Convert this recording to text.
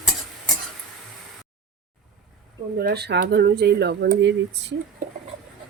বন্ধুরা, স্বাদ অনুযায়ী লবণ দিয়ে দিচ্ছি।